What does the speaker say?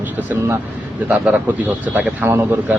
বুঝতেছেন না যে তার দ্বারা ক্ষতি হচ্ছে, তাকে থামানো দরকার।